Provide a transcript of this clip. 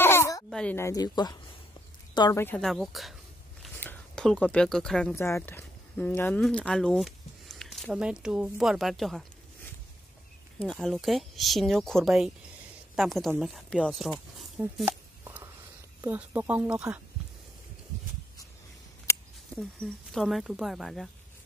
Bari naidi ko. Torbai kha tabuk. Phulkopi kwkhrang jat. Alu, tomato bor bar chokha. Alu khe sinjo khurbai tam khe tonbai kha piyaj rok. Piyaj bokong lokha. Tomato bar barjak.